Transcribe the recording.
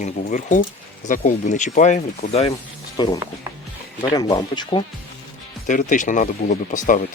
Він був вверху, за колбу не чіпаємо, відкладаємо в сторонку. Беремо лампочку. Теоретично треба було би поставити.